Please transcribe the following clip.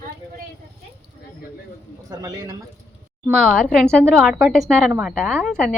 ఒకసారి మళ్ళీ. మా వారి ఫ్రెండ్స్ అందరూ ఆట పట్టిస్తున్నారనమాట. సంధ్య.